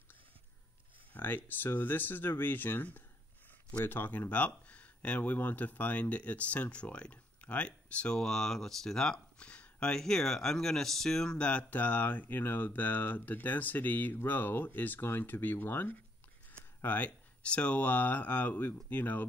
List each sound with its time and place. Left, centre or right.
1.1 s speech: left